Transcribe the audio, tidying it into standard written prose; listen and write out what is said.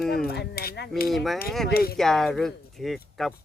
มีมาได้จารึกที่กับ